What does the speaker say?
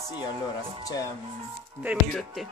Sì, allora, c'è Fermi tutti.